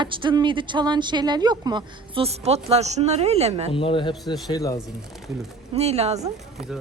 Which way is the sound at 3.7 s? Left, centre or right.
Centre.